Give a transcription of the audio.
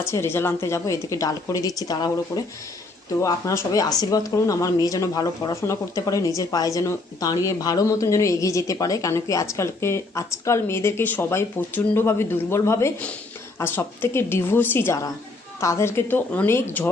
আছে, রেজাল্ট আনতে যাবো। এদিকে ডাল করে দিচ্ছি তাড়াহুড়ো করে। তো আপনারা সবাই আশীর্বাদ করুন আমার মেয়ে যেন ভালো পড়াশোনা করতে পারে, নিজের পায়ে যেন দাঁড়িয়ে ভালো মতন যেন এগিয়ে যেতে পারে। কেন কি আজকাল মেয়েদেরকে সবাই প্রচণ্ডভাবে দুর্বলভাবে, আর সবথেকে ডিভোর্সি যারা, তাদেরকে তো অনেক।